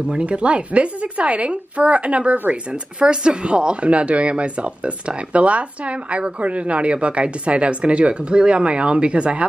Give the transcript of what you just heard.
Good Morning, Good Life. This is exciting for a number of reasons. First of all, I'm not doing it myself this time. The last time I recorded an audiobook, I decided I was gonna do it completely on my own because I have